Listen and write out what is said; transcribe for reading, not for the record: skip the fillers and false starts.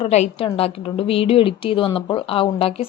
ഒരു ഐറ്റം ഉണ്ടാക്കിയിട്ടുണ്ട്. Video edit ചെയ്ത് വന്നപ്പോൾ ആ ഉണ്ടാക്കിയ.